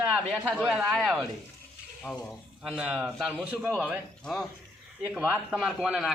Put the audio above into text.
આ બેઠા જોયા તો આયા વળી. આવો આવો. અને તાર હું શું કહું હવે? હા. એક વાત તમારે કોને.